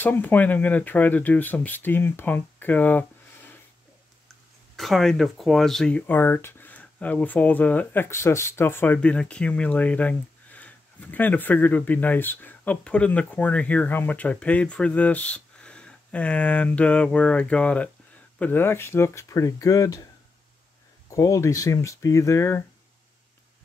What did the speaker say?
Some point I'm going to try to do some steampunk kind of quasi art with all the excess stuff I've been accumulating. I kind of figured it would be nice. I'll put in the corner here how much I paid for this and where I got it. But it actually looks pretty good. Quality seems to be there.